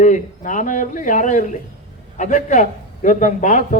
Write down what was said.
ನಾನೇ ಇರಲಿ, ಯಾರೇ ಇರಲಿ. ಅದಕ್ಕೆ ಇವತ್ತು ನಂಗೆ ಭಾಳ.